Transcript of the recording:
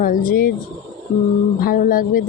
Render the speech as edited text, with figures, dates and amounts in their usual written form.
যে ভালো লাগবে।